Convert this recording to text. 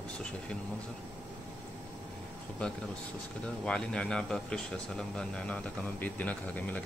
بصوا شايفين المنظر؟ خد بقى كده بالصوص كده وعليه نعناع بقى fresh، يا سلام بقى، النعناع ده كمان بيدي نكهة جميلة.